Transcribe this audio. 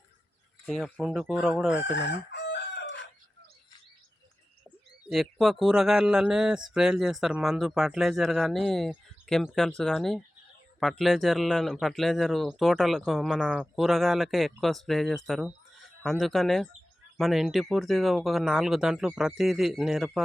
ఇక పుండు కూర కూడా పెట్టినాము. ఎక్కువ కూరగాయలనే స్ప్రేలు చేస్తారు మందు, ఫర్టిలైజర్ కానీ కెమికల్స్ కానీ. ఫర్టిలైజరు తోటలకు మన కూరగాయలకే ఎక్కువ స్ప్రే చేస్తారు. అందుకనే మన ఇంటి పూర్తిగా ఒక 4 దంట్లు ప్రతిదీ మిరప.